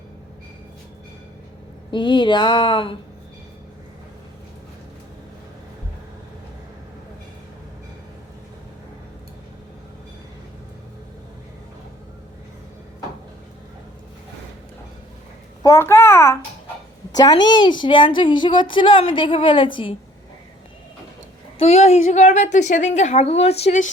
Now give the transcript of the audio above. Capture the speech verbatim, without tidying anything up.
ই রাম, পকা। জানিস রেয়াংশ হিসু করছিল, আমি দেখে ফেলেছি। তুইও হিসু করবে, তুই সেদিনকে হাগু করছিলিস।